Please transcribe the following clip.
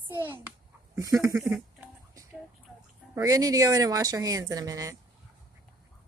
We're going to need to go in and wash our hands in a minute.